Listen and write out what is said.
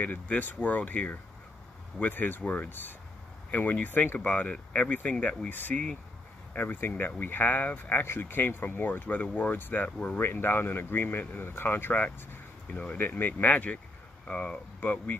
This world here with his words. And when you think about it, everything that we see, everything that we have actually came from words, whether words that were written down in agreement and in a contract, you know, it didn't make magic, but we